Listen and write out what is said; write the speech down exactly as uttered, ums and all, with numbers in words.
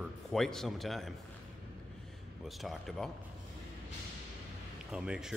For quite some time was talked about. I'll make sure.